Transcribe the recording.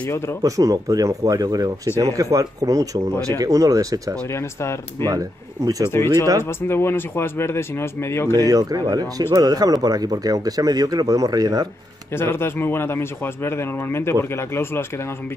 Y otro. Pues uno podríamos jugar, yo creo. Si tenemos que jugar como mucho uno, así que uno lo desechas. Podrían estar bien. Vale, un bicho de curvita. Este bicho es bastante bueno si juegas verde, si no es mediocre. Mediocre, vale. Sí, bueno, déjamelo por aquí, porque aunque sea mediocre lo podemos rellenar. Y esta carta es muy buena también si juegas verde normalmente, porque la cláusula es que tengas un bicho.